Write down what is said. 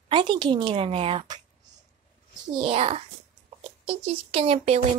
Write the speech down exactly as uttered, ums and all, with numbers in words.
I think you need a nap. Yeah. It's just gonna barely.